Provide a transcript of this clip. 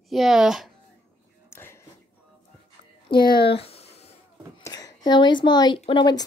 Yeah. Yeah. Now here's my, when I went to